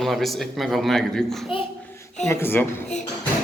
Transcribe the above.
Biz ekmek almaya gidiyoruz. Değil mi kızım?